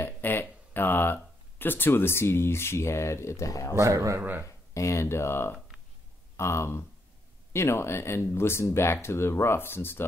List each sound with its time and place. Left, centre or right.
0.0 s speech: left
3.7 s speech: right
4.2 s speech: right
4.5 s speech: left